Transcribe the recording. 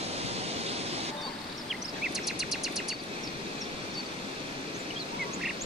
(no speech)